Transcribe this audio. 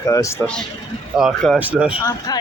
Arkadaşlar. Arkadaşlar.